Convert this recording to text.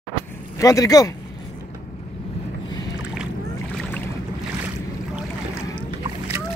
Go, Anthony, go.